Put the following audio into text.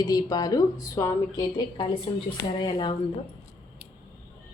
దీపాలు స్వామికి అయితే కలశం చూసారా ఎలా ఉందో.